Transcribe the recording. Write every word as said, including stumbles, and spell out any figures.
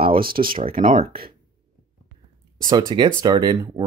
Allow us to strike an arc. So to get started, we're